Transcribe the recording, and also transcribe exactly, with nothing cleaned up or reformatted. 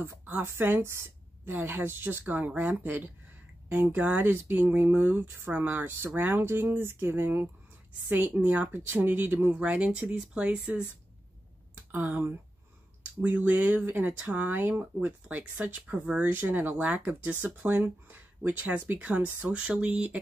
Of offense that has just gone rampant, and God is being removed from our surroundings, giving Satan the opportunity to move right into these places. Um, we live in a time with like such perversion and a lack of discipline, which has become socially